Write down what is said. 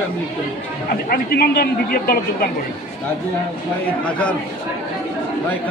আজি কিমানজন বিপিএফ দলত যোগদান কৰিলে? আজি প্ৰায় হাজাৰ, প্ৰায়।